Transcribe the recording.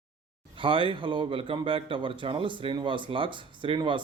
Hi, hello, welcome back to our channel Srinivas vlogs. Srinivas.